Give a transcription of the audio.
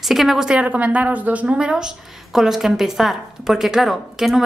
Sí que me gustaría recomendaros dos números con los que empezar, porque claro, ¿qué número